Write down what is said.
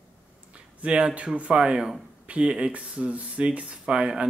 There are two files, PX6 file